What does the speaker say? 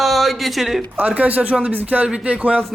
Geçelim. Arkadaşlar, şu anda bizimkilerle birlikte Konyaaltı'nda.